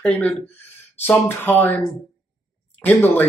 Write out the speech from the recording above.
painted sometime in the late